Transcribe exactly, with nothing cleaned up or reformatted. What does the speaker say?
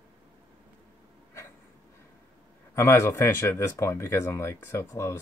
I might as well finish it at this point because I'm like so close.